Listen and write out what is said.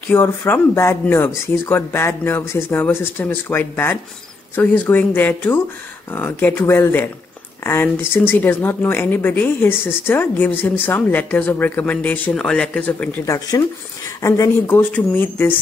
Cure from bad nerves. He's got bad nerves, his nervous system is quite bad. So he's going there to get well there. And since he does not know anybody, his sister gives him some letters of recommendation or letters of introduction. And then he goes to meet this